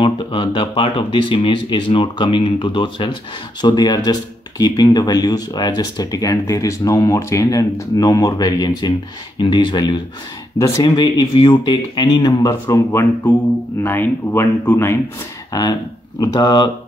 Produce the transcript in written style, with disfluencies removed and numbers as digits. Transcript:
The part of this image is not coming into those cells, so they are just keeping the values as a static, and there is no more change and no more variance in these values. The same way, if you take any number from 1 to 9, 1 to 9, the